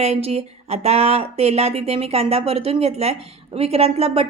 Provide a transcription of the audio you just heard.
आता तेलात इथे मी कांदा परतून घेतला आहे. विक्रांतला.